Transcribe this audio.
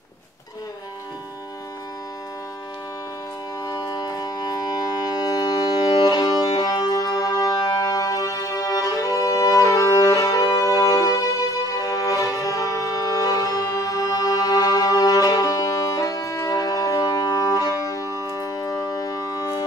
(no speech)